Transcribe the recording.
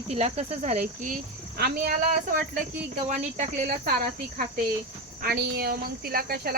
तिला कसं झालंय की आम्ही याला असं वाटलं की गव्हाणीत टाकलेला चारा ती खाते आणि मग तिला कशाला.